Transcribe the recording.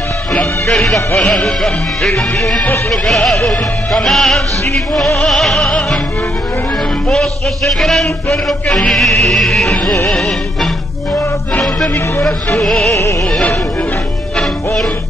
La querida Franca, el triunfo has logrado, jamás sin igual. Vos sos el gran ferro querido, cuadro de mi corazón. Por